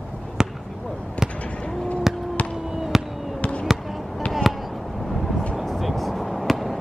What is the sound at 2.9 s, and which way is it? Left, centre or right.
Fireworks, centre.